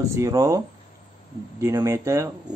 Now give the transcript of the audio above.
0, denominator.